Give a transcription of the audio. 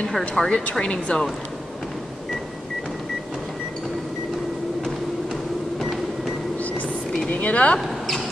In her target training zone. She's speeding it up.